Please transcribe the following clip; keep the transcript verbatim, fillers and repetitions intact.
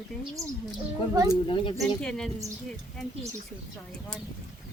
คนบ่อยู่แล้วมันจะ เป็นเทียนนั่นแทนที่ที่สุดซอยก่อน.